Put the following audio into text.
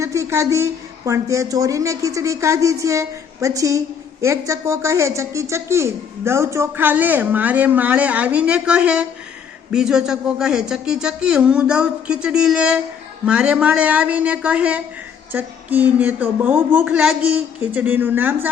નથી ખાધી, પણ તે ચોરીને ખીચડી ખાધી છે. પછી એક ચક્કો કહે, ચકી ચકી દવ ચોખા લે, મારે માળે આવીને કહે. બીજો ચક્કો કહે, ચકી ચકી હું દઉં ખીચડી લે, મારે માળે આવીને કહે. ચક્કીને તો બહુ ભૂખ લાગી. ખીચડીનું નામ.